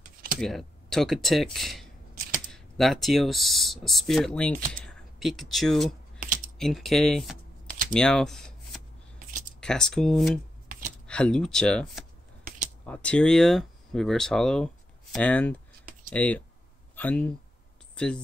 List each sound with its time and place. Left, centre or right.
0.4 s speech: centre
6.1 s typing: right
6.6 s speech: centre
7.9 s a sound: centre
9.6 s speech: centre